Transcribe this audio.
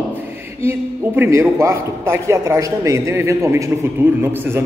E o primeiro quarto está aqui atrás também. Então, eventualmente no futuro, não precisando